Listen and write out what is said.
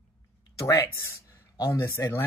threats on this Atlanta.